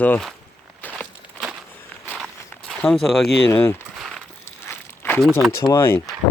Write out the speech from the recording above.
탐사 가기에는 금상첨화인.